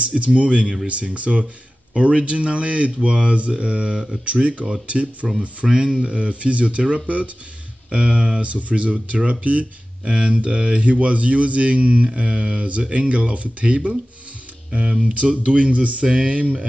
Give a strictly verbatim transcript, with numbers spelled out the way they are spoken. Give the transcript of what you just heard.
It's moving everything. So originally it was uh, a trick or tip from a friend, a physiotherapist, uh, so physiotherapy, and uh, he was using uh, the angle of a table, um, so doing the same.